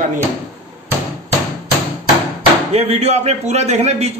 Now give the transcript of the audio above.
है। ये वीडियो आपने पूरा देखना है, बीच।